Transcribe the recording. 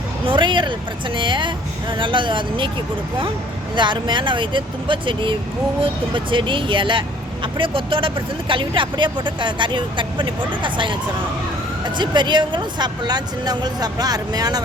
நுரையீரல் பிரச்சனையை நல்லா அது நீக்கி கொடுக்கும். இது அருமையான வைத்தியம். தும்பச்செடி பூவு, தும்பச்செடி இலை அப்படியே கொத்தோட பறிச்சு வந்து கழுவிட்டு அப்படியே போட்டு கறி கட் பண்ணி போட்டு கஷாயம் வச்சிடணும். வச்சு பெரியவங்களும் சாப்பிட்லாம், சின்னவங்களும் சாப்பிட்லாம். அருமையான.